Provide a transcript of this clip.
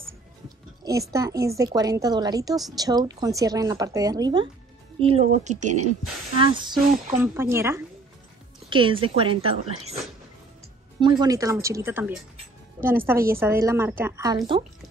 Esta es de 40 dolaritos, tote con cierre en la parte de arriba. Y luego aquí tienen a su compañera, que es de 40 dólares. Muy bonita la mochilita también. Vean esta belleza de la marca Aldo.